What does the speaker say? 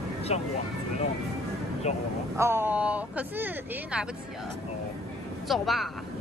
像网子那种肉。哦，可是已经来不及了。哦。走吧。